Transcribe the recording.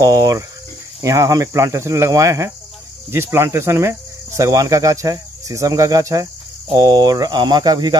और यहाँ हम एक प्लांटेशन लगवाए हैं, जिस प्लांटेशन में सागवान का गाछ है, शीशम का गाछ है और आमा का भी।